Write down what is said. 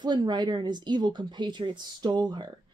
Flynn Rider and his evil compatriots stole her.